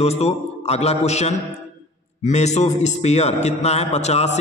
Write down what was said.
दोस्तों अगला question, mesosphere कितना है? 50 से